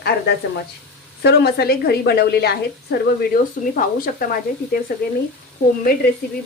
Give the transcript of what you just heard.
अर्धा चमच. सर्व मसाले घरी बनवलेले आहेत. सर्व व्हिडिओज तुम्ही पाहू शकता माझे, तिथे सगळे मी होममेड रेसिपी.